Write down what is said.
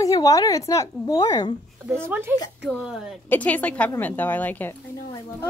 With your water, it's not warm. This one tastes good. It tastes like peppermint, though. I like it. I know, I love it.